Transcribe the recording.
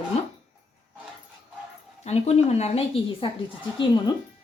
मग आणि कोणी म्हणणार नाही की ही साखरेची चिकी म्हणून.